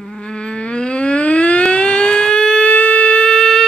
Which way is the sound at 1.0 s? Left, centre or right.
Left.